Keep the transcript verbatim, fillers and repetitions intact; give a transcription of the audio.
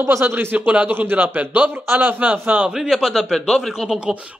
L'ambassadrice يقول لها دوك ندير appel d'offres. À la fin, fin avril, il n'y a pas d'appel d'offres et quand on,